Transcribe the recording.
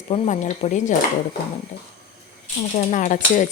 Spoon മഞ്ഞൾപ്പൊടിയും ചേർത്ത് കൊടുക്കുന്നുണ്ട്. നമുക്കൊന്ന് അടച്ച് വെച്ച്.